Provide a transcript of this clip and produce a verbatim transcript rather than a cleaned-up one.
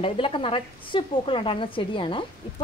ഇതിലൊക്കെ നിറച്ച് പൂക്കളുണ്ടായിരുന്ന ചെടിയാണ്. ഇപ്പോൾ.